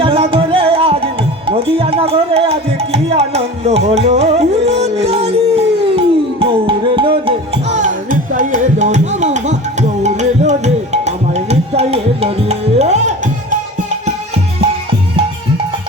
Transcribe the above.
নগরে আজ, নদিয়া নগরে আজ কি আনন্দ হলো। গৌর এলো রে, আমার নিতাই এলো রে। গৌর এলো রে, আমার নিতাই এলো রে।